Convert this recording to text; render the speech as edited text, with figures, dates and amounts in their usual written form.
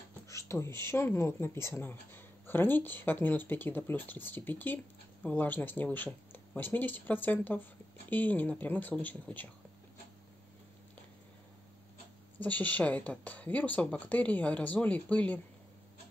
Что еще? Ну, вот написано: хранить от минус 5 до плюс 35, влажность не выше 80% и не на прямых солнечных лучах. Защищает от вирусов, бактерий, аэрозолей, пыли.